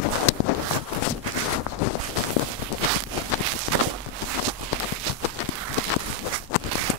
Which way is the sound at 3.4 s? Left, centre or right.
Right.